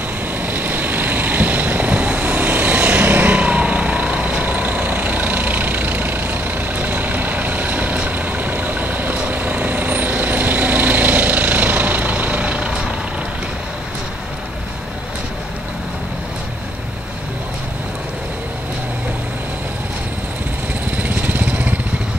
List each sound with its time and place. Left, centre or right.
0.4 s vehicle: right
20.9 s vehicle: right